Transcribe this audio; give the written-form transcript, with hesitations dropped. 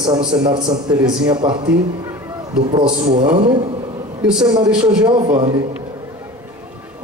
No Seminário de Santa Terezinha a partir do próximo ano, e o seminarista Giovanni.